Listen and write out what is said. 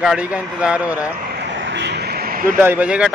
गाड़ी का इंतज़ार हो रहा है जो 2:30 बजे का।